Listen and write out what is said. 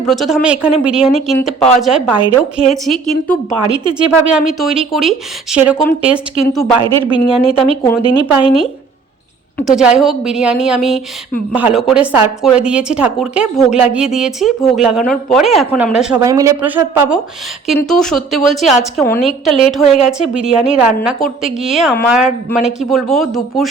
ব্রজধামে এখানে বিরিয়ানি কিনতে পাওয়া যায়, বাইরেও খেয়েছি, কিন্তু বাড়িতে যেভাবে আমি তৈরি করি সেরকম টেস্ট কিন্তু বাইরের বিরিয়ানিতে আমি কোনোদিনই পাইনি। তো যাই হোক, বিরিয়ানি আমি ভালো করে সার্ভ করে দিয়েছি, ঠাকুরকে ভোগ লাগিয়ে দিয়েছি। ভোগ লাগানোর পরে এখন আমরা সবাই মিলে প্রসাদ পাবো। কিন্তু সত্যি বলছি আজকে অনেকটা লেট হয়ে গেছে বিরিয়ানি রান্না করতে গিয়ে। আমার মানে কি বলবো, দুপুর